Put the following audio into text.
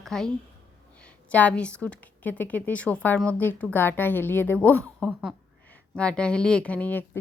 খাই। চা বিস্কুট খেতে খেতে সোফার মধ্যে একটু গাটা হেলিয়ে দেবো। গাটা হেলিয়ে এখানেই একটু।